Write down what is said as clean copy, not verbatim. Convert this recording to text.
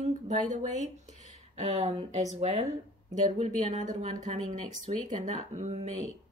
By the way, as well. There will be another one coming next week, and that may